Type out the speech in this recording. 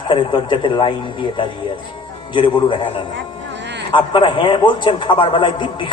ডাক্তারের দরজাতে লাইন দিয়ে দাঁড়িয়ে আছে। জোরে বলুন হ্যাঁ না না? আপনারা হ্যাঁ বলছেন, খাবার বেলায় দিব্যি।